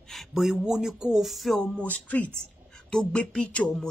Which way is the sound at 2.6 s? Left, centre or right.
Centre.